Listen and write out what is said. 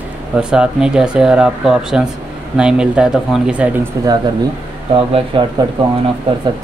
और साथ में जैसे अगर आपको ऑप्शंस नहीं मिलता है तो फ़ोन की सेटिंग्स पे जाकर भी talk back shortcut को ऑन ऑफ कर सकते।